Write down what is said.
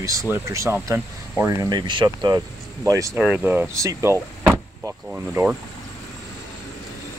Slipped or something, or even maybe shut the license or the seatbelt buckle in the door.